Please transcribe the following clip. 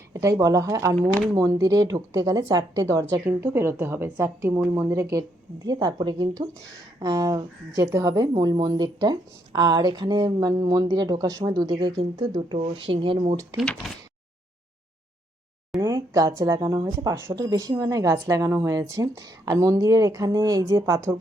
এটাই বলা হয়। আর মূল মন্দিরে ঢুকতে গেলে চারটে দরজা কিন্তু পেরোতে হবে। চারটি মূল মন্দিরে গেট দিয়ে তারপরে কিন্তু যেতে হবে মূল মন্দিরটা। আর এখানে মন্দিরে ঢোকার সময় দুদিকে কিন্তু দুটো সিংহের মূর্তি, অনেক গাছ লাগানো হয়েছে, 500টার বেশি মানে গাছ লাগানো হয়েছে। আর মন্দিরের এখানে এই যে পাথর।